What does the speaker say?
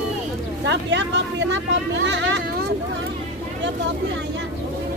Sok ya kopina, kopina ah. Ya kopi aya.